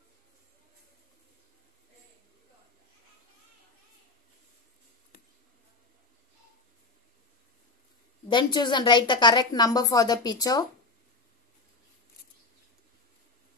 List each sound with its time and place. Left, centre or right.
8.3 s a woman's voice: centre